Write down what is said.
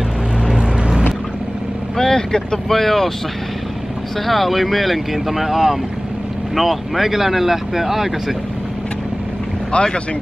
Vehket on vejossa. Sehän oli mielenkiintoinen aamu. No, meikäläinen lähtee aikaisin. Aikaisin.